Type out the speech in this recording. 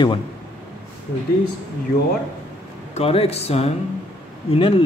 So it is your correction in a